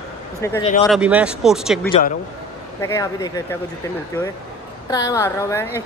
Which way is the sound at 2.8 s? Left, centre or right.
Centre.